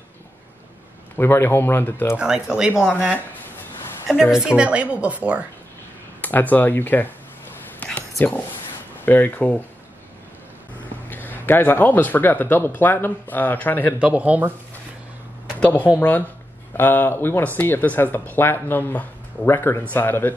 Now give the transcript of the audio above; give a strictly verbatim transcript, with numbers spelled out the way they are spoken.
We've already home runned it, though. I like the label on that. I've never seen Very cool. that label before. That's uh, U K. Oh, that's Yep. cool. Very cool. Guys, I almost forgot the double platinum. Uh, trying to hit a double homer. Double home run. Uh, we wanna see if this has the platinum record inside of it.